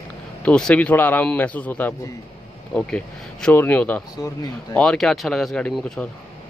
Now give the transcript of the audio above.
तो उससे भी थोड़ा आराम महसूस होता है आपको? जी। ओके, शोर नहीं होता। शोर नहीं होता है। और क्या अच्छा लगा इस गाड़ी में कुछ और?